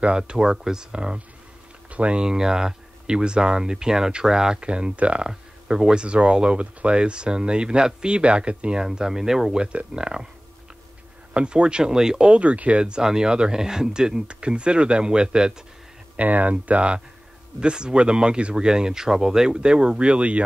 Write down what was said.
Tork was playing, he was on the piano track, and their voices are all over the place, and they even had feedback at the end. I mean, they were with it now. Unfortunately, older kids, on the other hand, didn't consider them with it, and this is where the Monkees were getting in trouble. They were really